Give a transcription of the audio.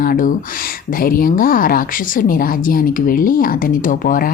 ధైర్యంగా ఆ రాక్షసుని రాజ్యానికి వెళ్ళి అతనితో.